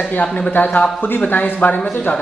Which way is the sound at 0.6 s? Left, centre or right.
Left.